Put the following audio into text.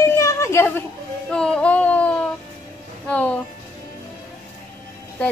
Nga kagabi. Oo. Oo.